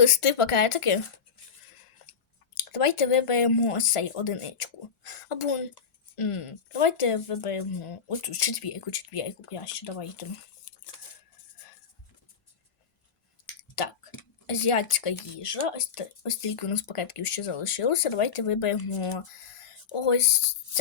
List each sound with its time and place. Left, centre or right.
0.0 s speech: left
2.7 s speech: left
13.8 s speech: left